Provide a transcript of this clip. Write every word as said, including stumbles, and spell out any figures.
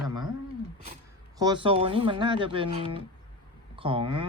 ละมั้ง โคโซนี่มันน่าจะเป็น ของ